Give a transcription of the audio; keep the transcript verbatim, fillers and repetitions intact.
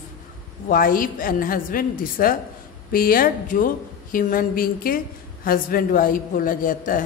Wife and husband, this a pair जो human being के husband wife बोला जाता है।